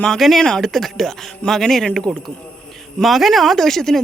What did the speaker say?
മകനെയാണ് അടുത്ത് കിട്ടുക, മകനെ രണ്ട് കൊടുക്കും. മകൻ ആ ദേഷ്യത്തിന്.